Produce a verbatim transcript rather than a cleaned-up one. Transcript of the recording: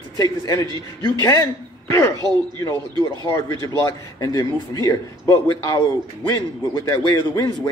To take this energy. You can hold, you know, do it a hard, rigid block and then move from here. But with our wind, with, with that way of the winds way,